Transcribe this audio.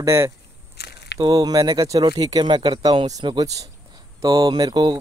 है। तो मैंने कहा चलो ठीक है मैं करता हूँ इसमें कुछ। तो मेरे को।